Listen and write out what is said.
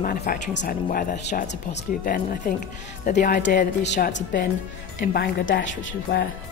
Manufacturing side and where their shirts had possibly been. And I think that the idea that these shirts had been in Bangladesh, which is where